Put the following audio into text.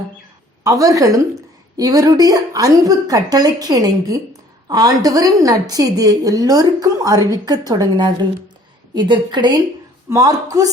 அவர்களும் இவருடைய அன்பு கட்டளைக்கு இணங்கி ஆண்டவரின் நற்செய்தியை எல்லோருக்கும் அறிவிக்கத் தொடங்கினார்கள். இதற்கிடையில் மார்க்குஸ்.